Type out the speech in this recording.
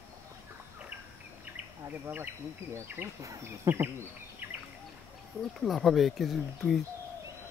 আরে বাবা, তুই কি এত শক্তি? একটু লাফাবে কেজি 2।